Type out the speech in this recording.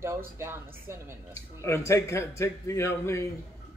Dose down the cinnamon, the sweet. And take, you know what I mean?